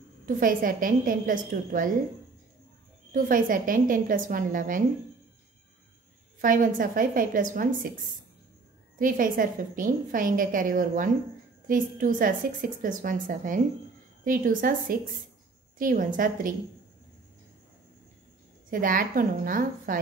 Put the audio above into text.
2 5 are 10, 10 plus 2 12, 2 5 are 10, 10 plus 1 11, 5 1 are 5, 5 plus 1 6, 3 5 are 15, 5 இங்கே carry over 1, 3 2 are 6, 6 plus 1 7, 3 2 are 6, 3 1 are 3. So இதை add பண்ணோன்னா 5.